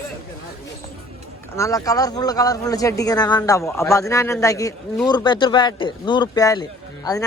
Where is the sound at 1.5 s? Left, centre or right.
Centre.